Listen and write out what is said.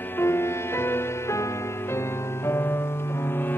(no speech)